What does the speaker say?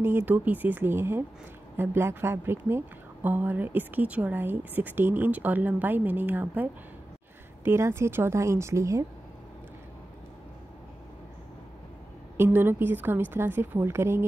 मैंने ये दो पीसेस लिए हैं ब्लैक फैब्रिक में और इसकी चौड़ाई 16 इंच और लंबाई मैंने यहाँ पर 13 से 14 इंच ली है। इन दोनों पीसेस को हम इस तरह से फोल्ड करेंगे।